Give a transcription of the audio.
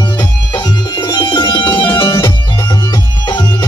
(no speech)